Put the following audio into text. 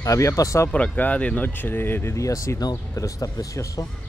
Había pasado por acá de noche, de día sí, no, pero está precioso.